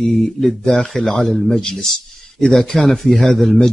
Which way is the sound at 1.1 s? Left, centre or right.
Centre.